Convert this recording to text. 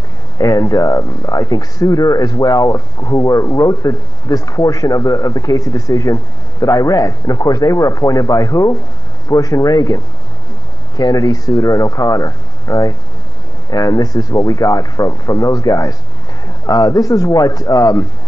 and I think Souter as well, who wrote this portion of the Casey decision that I read. And of course, they were appointed by who? Bush and Reagan. Kennedy, Souter, and O'Connor, right? And this is what we got from those guys. This is what